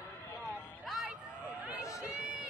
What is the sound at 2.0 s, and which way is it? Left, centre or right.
Run, centre.